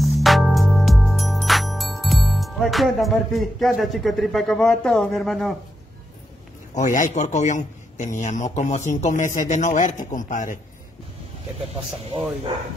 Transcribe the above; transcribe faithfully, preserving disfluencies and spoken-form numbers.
Oye, ¿qué onda, Martí? ¿Qué onda, chico tripa? ¿Cómo va todo, mi hermano? Oye, ay, Corcovión, teníamos como cinco meses de no verte, compadre. ¿Qué te pasa hoy?